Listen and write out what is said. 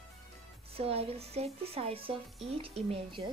So I will set the size of each image.